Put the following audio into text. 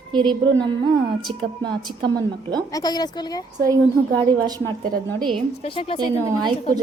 ಇವರಿಬ್ಬರು ನಮ್ಮ ಚಿಕ್ಕಮ್ಮನ ಮಕ್ಕಳು. ಯಾಕಾಗಿಲ್ಲ ಸ್ಕೂಲ್ಗೆ? ಸೊ ಇವನು ಗಾಡಿ ವಾಶ್ ಮಾಡ್ತಿರೋದು ನೋಡಿ. Special class. ಏನು ಆಯುಧ ಪೂಜೆ.